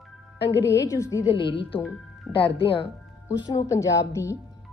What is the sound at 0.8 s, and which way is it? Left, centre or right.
A woman's voice, centre.